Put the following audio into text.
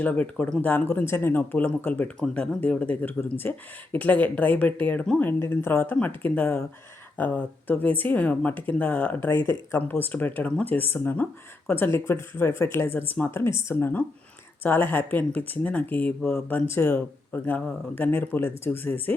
పెట్టుకోవడము. దాని గురించే నేను పూల మొక్కలు పెట్టుకుంటాను దేవుడి దగ్గర గురించి. ఇట్లాగే డ్రై పెట్టేయడము, ఎండిన తర్వాత మట్టి కింద తవ్వేసి మట్టి కింద డ్రై కంపోస్ట్ పెట్టడము చేస్తున్నాను. కొంచెం లిక్విడ్ ఫెర్టిలైజర్స్ మాత్రం ఇస్తున్నాను. చాలా హ్యాపీ అనిపించింది నాకు ఈ బంచ్ గన్నేరు పూలది చూసేసి.